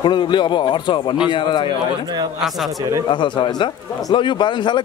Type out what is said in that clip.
पूर्ण रूपले अब हट्छ भन्ने यहाँलाई लाग्यो होइन? आशा छ होइन। ल यो बालेन शाहलाई।